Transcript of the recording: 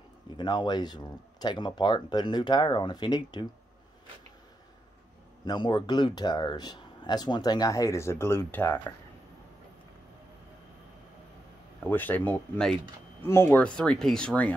You can always take them apart and put a new tire on if you need to. No more glued tires. That's one thing I hate is a glued tire. I wish they made more three-piece rims.